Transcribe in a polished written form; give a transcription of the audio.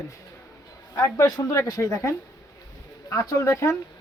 একবার সুন্দর একটা শাড়ি দেখেন, আঁচল দেখেন।